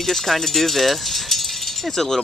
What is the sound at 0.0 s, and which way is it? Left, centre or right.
Speech, centre.